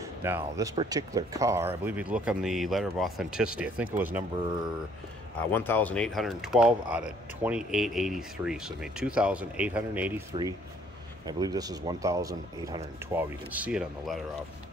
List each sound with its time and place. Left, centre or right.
0.2 s speech: centre
5.5 s speech: centre
11.2 s speech: centre